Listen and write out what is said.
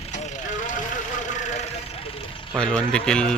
पैलवान देखील.